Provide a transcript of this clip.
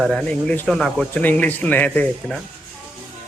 సరే అని ఇంగ్లీష్లో నాకు వచ్చిన ఇంగ్లీష్లో నేనైతే చెప్పిన.